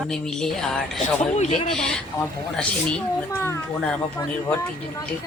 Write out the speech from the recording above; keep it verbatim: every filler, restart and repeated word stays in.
বোনে মিলে আর সবাই মিলে, আমার বোন আসেনি, আমরা তিন বোন আর আমার বোনের বর তিনজন মিলে।